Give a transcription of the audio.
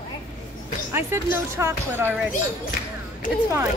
I said no chocolate already. It's fine.